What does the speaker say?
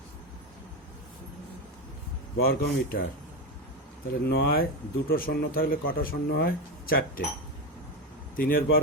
বর্গমিটার। তাহলে 9, দুটো শূন্য থাকলে কটা শূন্য হয়? চারটে। তিনের বর্গ।